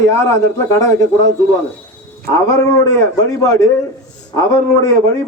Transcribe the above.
யாரும் அந்த இடத்துல கடை வைக்கக்கூடாதுன்னு சொல்லுவாங்க. அவர்களுடைய வழிபாடு, அவர்களுடைய.